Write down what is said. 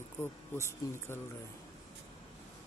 को पुष्प निकल रहे हैं।